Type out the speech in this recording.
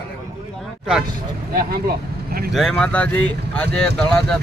જય માતાજી. આજે તળાજા.